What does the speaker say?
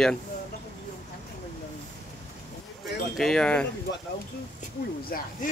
Cái.